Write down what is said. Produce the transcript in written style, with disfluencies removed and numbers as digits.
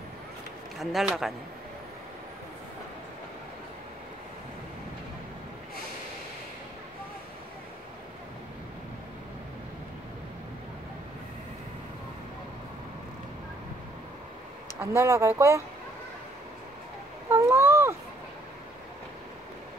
안 날아가네. 안 날아갈 거야? 날라!